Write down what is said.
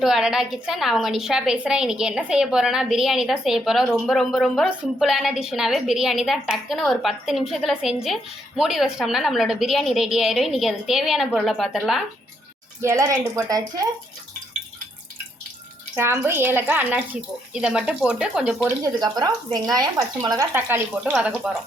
To அடடா kitchen. நான் உங்கள் நிஷா பேசுகிறேன். இன்றைக்கி என்ன செய்ய போகிறோன்னா பிரியாணி தான் செய்ய போகிறோம். ரொம்ப ரொம்ப ரொம்ப சிம்பிளான டிஷ்னாவே பிரியாணி தான். டக்குன்னு ஒரு 10 நிமிஷத்தில் செஞ்சு மூடி வச்சிட்டோம்னா நம்மளோட பிரியாணி ரெடி ஆயிரும். இன்றைக்கி அதுக்கு தேவையான பொருளை பார்த்துடலாம். இலை 2 போட்டாச்சு, கிராம்பு, ஏலக்காய், அன்னாச்சி பூ இதை மட்டும் போட்டு கொஞ்சம் பொரிஞ்சதுக்கப்புறம் வெங்காயம், பச்சை மிளகா, தக்காளி போட்டு வதக்க போகிறோம்.